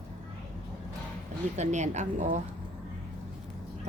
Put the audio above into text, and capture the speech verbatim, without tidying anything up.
อันนี้ก็แน่นอังออ